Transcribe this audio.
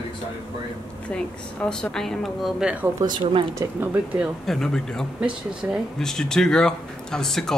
Excited for you. Thanks. Also, I am a little bit hopeless romantic. No big deal. Yeah, no big deal. Missed you today. Missed you too, girl. I was sick all